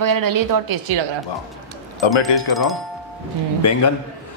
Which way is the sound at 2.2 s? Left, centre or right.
Centre.